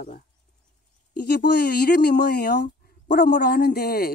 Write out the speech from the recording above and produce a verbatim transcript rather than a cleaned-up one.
이게 뭐예요? 이름이 뭐예요? 뭐라 뭐라 하는데.